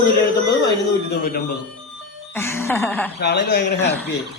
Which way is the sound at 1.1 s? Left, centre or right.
Left.